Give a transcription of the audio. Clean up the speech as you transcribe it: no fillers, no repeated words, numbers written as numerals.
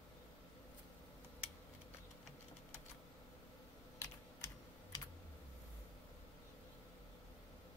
(no speech)